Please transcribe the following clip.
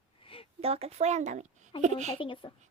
너 아까 후회한다며. 아니, 너무 잘생겼어.